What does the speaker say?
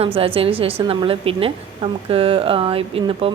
സംസാരിച്ചതിന് ശേഷം നമ്മൾ പിന്നെ നമുക്ക് ഇന്നിപ്പം.